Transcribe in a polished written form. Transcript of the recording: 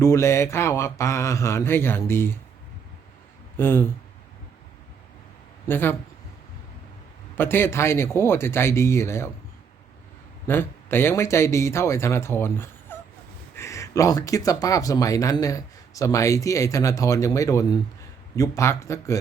ดูแลข้าวปลาอาหารให้อย่างดี เออ นะครับ ประเทศไทยเนี่ยโคตรจะใจดีอยู่แล้ว นะแต่ยังไม่ใจดีเท่าไอ้ธนาธร ลองคิดสภาพสมัยนั้นเนี่ยสมัยที่ไอ้ธนาธรยังไม่โดน ยุบพรรคถ้าเกิด